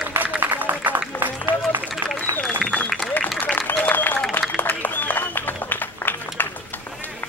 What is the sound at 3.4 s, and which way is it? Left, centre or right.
Applause, left.